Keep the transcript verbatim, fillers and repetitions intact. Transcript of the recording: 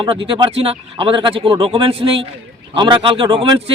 আমরা দিতে পারছি না, আমাদের কাছে কোনো ডকুমেন্টস নেই। আমরা কালকে ডকুমেন্টস।